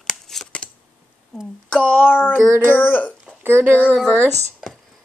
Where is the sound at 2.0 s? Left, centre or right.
Left.